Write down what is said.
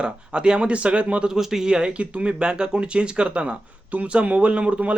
आता यामध्ये सगळ्यात महत्त्वाची गोष्ट ही आहे की तुम्ही bank account change करताना तुमचा मोबाईल नंबर तुम्हाला.